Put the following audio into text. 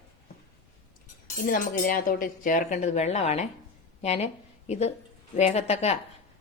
ഇനി നമുക്ക് ഇതിനകത്തോട്ട് ചേർക്കേണ്ടത് വെള്ളമാണ്. ഞാൻ ഇത് വേഗത്തക്ക.